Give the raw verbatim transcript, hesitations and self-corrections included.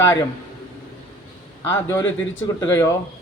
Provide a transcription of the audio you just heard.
കാര്യം ആ ജോലി തിരിച്ചു കിട്ടുകയോ.